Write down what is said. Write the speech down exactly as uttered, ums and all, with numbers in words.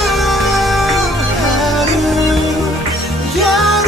하루.